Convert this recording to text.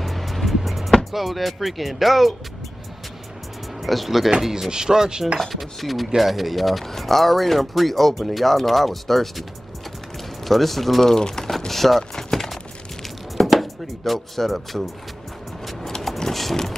Close that freaking door. Let's look at these instructions. Let's see what we got here, you all. I already done pre-opened it. You all know I was thirsty. So this is the little shop. It's pretty dope setup too. Let me see.